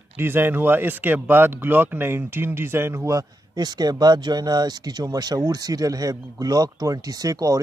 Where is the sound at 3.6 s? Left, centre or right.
Right.